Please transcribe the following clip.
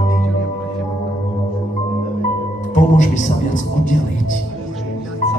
Pomôž mi sa viac oddeliť.